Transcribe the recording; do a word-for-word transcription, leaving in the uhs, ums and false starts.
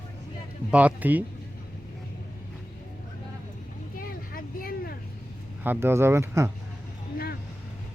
বাতি। হাত দেওয়া যাবে না। না।